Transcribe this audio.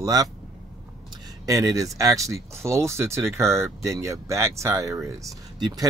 Left, and it is actually closer to the curb than your back tire is. Depending